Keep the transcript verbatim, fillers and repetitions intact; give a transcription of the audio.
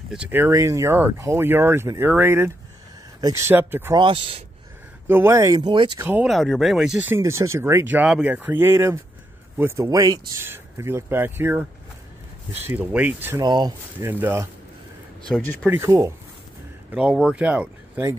It's aerating the yard. The whole yard has been aerated except across the way. And boy, it's cold out here. But anyways, this thing did such a great job. We got creative with the weights. If you look back here, you see the weights and all. And, uh, so just pretty cool. It all worked out. Thank